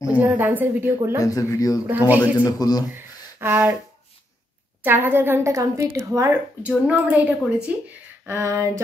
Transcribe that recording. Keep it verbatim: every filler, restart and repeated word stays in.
ওই জন্য ডান্সের ভিডিও করলাম, ডান্সের ভিডিও তোমাদের জন্য করলাম। আর চার হাজার ঘন্টা কমপ্লিট হওয়ার জন্য আমরা এটা করেছি।